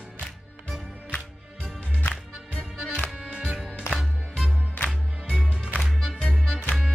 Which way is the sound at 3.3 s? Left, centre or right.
Centre.